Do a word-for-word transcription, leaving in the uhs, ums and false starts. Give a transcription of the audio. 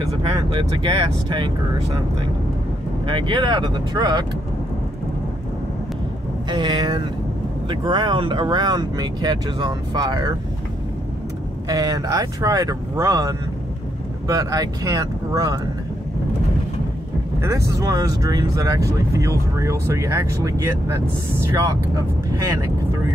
Because apparently it's a gas tanker or something. And I get out of the truck, and the ground around me catches on fire, and I try to run, but I can't run. And this is one of those dreams that actually feels real, so you actually get that shock of panic through